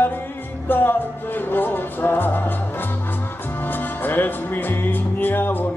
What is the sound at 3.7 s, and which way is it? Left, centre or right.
Music, left.